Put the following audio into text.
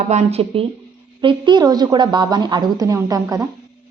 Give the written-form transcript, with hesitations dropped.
బాబా అని చెప్పి ప్రతిరోజు కూడా బాబాని అడుగుతూనే ఉంటాం కదా.